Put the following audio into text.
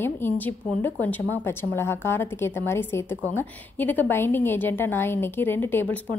இஞ்சி பூண்டு, கொஞ்சமாக பச்சை மிளகா, காரத்துக்கு ஏற்ற மாதிரி சேர்த்துக்கோங்க. இதுக்கு பைண்டிங் ஏஜெண்ட்டாக நான் இன்றைக்கி 2 டேபிள் ஸ்பூன்.